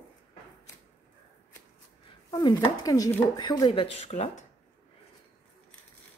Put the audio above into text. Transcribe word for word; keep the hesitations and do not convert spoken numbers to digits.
ومن بعد كنجيبو حبيبات الشوكولات.